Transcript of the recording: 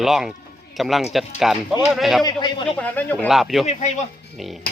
ล่องกำลังจัดการนะครับ ปรุงลาบอยู่ นี่